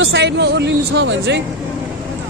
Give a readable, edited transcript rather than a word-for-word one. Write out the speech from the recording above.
साइडमा ओर्लिनु छ भने चाहिँ।